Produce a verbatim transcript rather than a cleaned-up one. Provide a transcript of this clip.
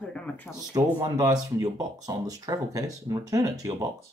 Put it on my travel case. Store one dice from your box on this travel case and return it to your box.